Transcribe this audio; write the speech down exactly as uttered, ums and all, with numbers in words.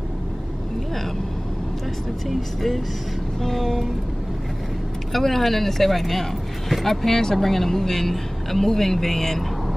Yeah, that's the tea, sis. Um, I really don't have nothing to say right now. Our parents are bringing a moving, a moving van.